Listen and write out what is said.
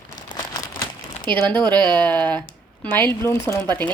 இது வந்து ஒரு மைல் ப்ளூன்னு சொல்லுவோம் பார்த்தீங்களா.